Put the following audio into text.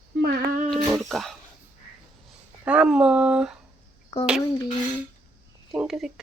মা। বোরকা। আম্মু। কোন।